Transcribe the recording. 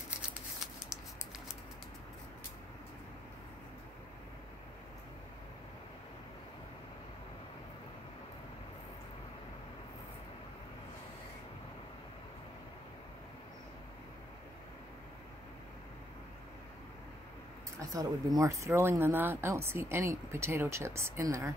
I thought it would be more thrilling than that. I don't see any potato chips in there.